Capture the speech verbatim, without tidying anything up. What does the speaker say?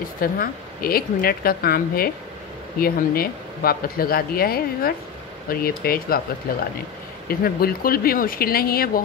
इस तरह एक मिनट का काम है। ये हमने वापस लगा दिया है व्यूअर्स, और ये पेज वापस लगा दें। इसमें बिल्कुल भी मुश्किल नहीं है, बहुत।